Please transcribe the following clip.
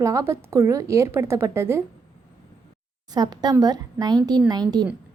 கிலாபத் குழு ஏற்படுத்தப்பட்டது? September 1919.